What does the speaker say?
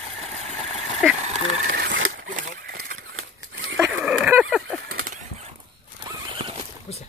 What's that?